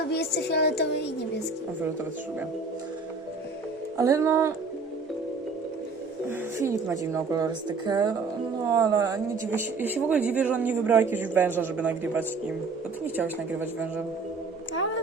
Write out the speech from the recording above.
Lubię jeszcze fioletowy i niebieski. O, fioletowy też lubię. Ale no, Filip ma dziwną kolorystykę, no ale nie dziwię się. Ja się w ogóle dziwię, że on nie wybrał jakiegoś węża, żeby nagrywać nim. Bo ty nie chciałeś nagrywać wężem. Ale